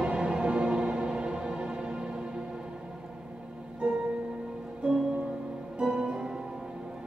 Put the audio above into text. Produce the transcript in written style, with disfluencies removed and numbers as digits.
(no speech)